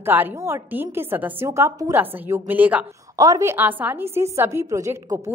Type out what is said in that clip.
अधिकारियों और टीम के सदस्यों का पूरा सहयोग मिलेगा और वे आसानी से सभी प्रोजेक्ट को।